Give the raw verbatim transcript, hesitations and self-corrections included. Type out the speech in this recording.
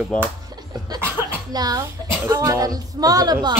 Box. No, I want a smaller box.